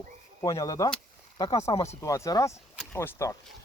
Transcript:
Поняли, да? Така сама ситуація. Раз, ось так.